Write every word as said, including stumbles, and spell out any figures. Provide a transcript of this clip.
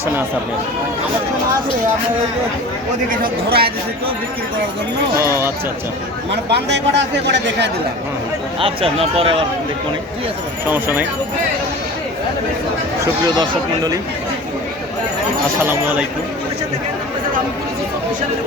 আছে আপনার? কালেকশন আছে আপনার, ওই যে ওদিকে সব ধরায় দিছে তো বিক্রি করার জন্য। ও আচ্ছা আচ্ছা। মানে বান্দায় কটা আছে, কটা দেখায় দিলাম। হুম, হুম। আচ্ছা, না পরে আবার দেখবো নি। ঠিক আছে ভাই। সমস্যা নাই। সুপ্রিয় দর্শক মণ্ডলী, আসসালামু আলাইকুম।